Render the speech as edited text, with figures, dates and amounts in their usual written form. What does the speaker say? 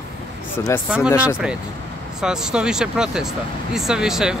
Sa 276. Samo napred, sa što više protesta i sa više